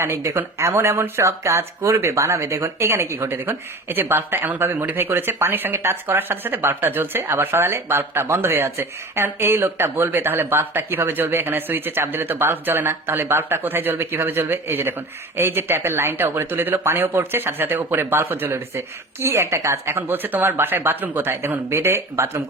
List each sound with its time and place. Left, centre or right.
0.0 s speech: right